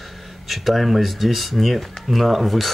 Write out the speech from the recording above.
Читаемость здесь не на высоте.